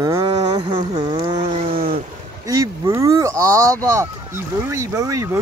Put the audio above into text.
Ich will aber. Ich will, ich will, ich will.